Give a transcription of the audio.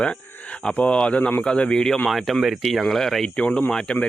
അപ്പോൾ അത് നമുക്കത് വീഡിയോ മാറ്റം വരുത്തി, ഞങ്ങൾ റേറ്റ് കൊണ്ടും മാറ്റം.